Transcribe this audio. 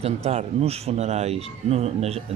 Cantar nos funerais,